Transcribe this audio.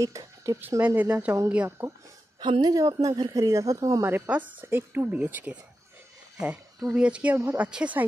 एक टिप्स मैं देना चाहूँगी आपको। हमने जब अपना घर ख़रीदा था तो हमारे पास एक 2 BHK है, 2 BHK और बहुत अच्छे साइज।